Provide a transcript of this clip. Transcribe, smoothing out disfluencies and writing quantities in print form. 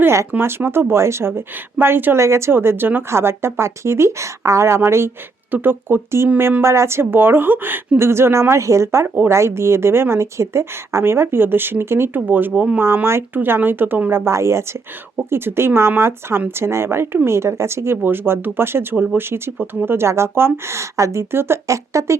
1 মাস মতো বয়স হবে। বাড়ি চলে গেছে, ওদের জন্য খাবারটা পাঠিয়ে দিই। আর আমার এই দুটো টিম মেম্বার আছে বড়, দুজন আমার হেল্পার, ওরাই দিয়ে দেবে মানে খেতে। আমি এবার প্রিয়দর্শিনীকে নিয়ে একটু বসবো। মামা একটু জানোই তো তোমরা বাই আছে, ও কিছুতেই মামা থামছে না। এবার একটু মেয়েটার কাছে গিয়ে বসবো। আর দুপাশে ঝোল বসিয়েছি, প্রথমত জায়গা কম, আর দ্বিতীয়ত একটাতে।